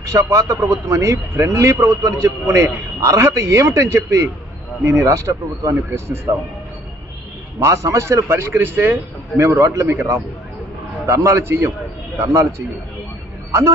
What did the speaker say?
పక్షపాత ప్రభుత్వం అని, ఫ్రెండ్లీ ప్రభుత్వం అని చెప్పుకునే అర్హత ఏమిటని చెప్పి నేను ఈ రాష్ట్ర ప్రభుత్వాన్ని ప్రశ్నిస్తా ఉన్నాను. మా సమస్యలు పరిష్కరిస్తే మేము రోడ్ల మీకు రాము, ధర్నాలు చెయ్యం.